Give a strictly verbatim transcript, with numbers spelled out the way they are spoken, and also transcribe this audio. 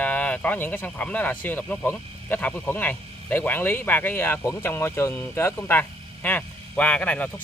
Có những cái sản phẩm đó là siêu độc nốt khuẩn kết hợp với khuẩn này để quản lý ba cái khuẩn trong môi trường cây ớt của chúng ta ha. Và cái này là thuốc.